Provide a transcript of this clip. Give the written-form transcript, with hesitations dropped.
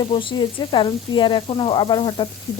বসিয়েছে, কারণ প্রিয়ার এখন আবার হঠাৎ খিদে।